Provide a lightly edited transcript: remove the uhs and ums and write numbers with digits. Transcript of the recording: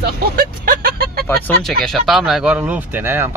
Pa sonček je še tamle gor v lufti, ne?